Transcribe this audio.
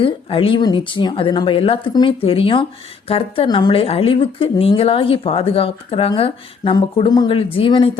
அழிவு நிச்சயம். அது நம்ம எல்லாத்துக்குமே தெரியும். கர்த்தர் நம்மளை அழிவுக்கு நீங்களாகி பாதுகாக்கிறாங்க. நம்ம குடும்பங்களில் ஜீவனை.